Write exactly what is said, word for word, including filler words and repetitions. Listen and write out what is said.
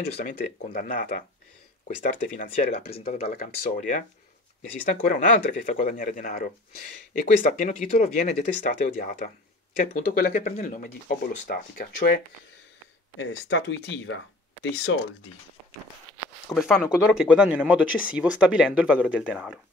Giustamente condannata quest'arte finanziaria rappresentata dalla Campsoria, esiste ancora un'altra che fa guadagnare denaro, e questa a pieno titolo viene detestata e odiata, che è appunto quella che prende il nome di obolostatica, cioè eh, statuitiva dei soldi, come fanno coloro che guadagnano in modo eccessivo stabilendo il valore del denaro.